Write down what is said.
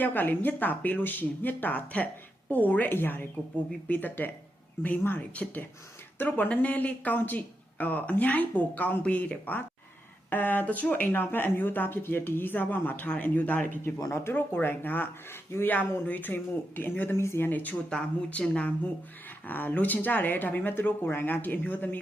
ယောက်ကလေမေတ္တာပေးလို့ရှိရင်မေတ္တာထက်ပိုတဲ့အရာတွေကိုပိုပြီးပေးတတ်တဲ့မိန်းမတွေဖြစ်တယ်သူတို့ပေါ်နည်းနည်းလေးကောင်းကြည့်အများကြီးပိုကောင်းပေးတယ်ကွာ။အဲတချို့အိမ်ထောင်ဖက်အမျိုးသားဖြစ်ဖြစ်ဒီရည်းစားဘဝမှာထားတဲ့အမျိုးသားတွေဖြစ်ဖြစ်ပေါ့နော်သူတို့ကိုယ်တိုင်ကယုယမှုနွေးထွေးမှုဒီအမျိုးသမီးဆီကနေချိုသာမှုကြင်နာမှုလိုချင်ကြတယ်ဒါပေမဲ့သူတို့ကိုယ်တိုင်ကဒီအမျိုးသမီး။